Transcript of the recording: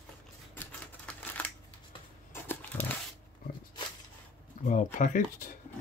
Well packaged.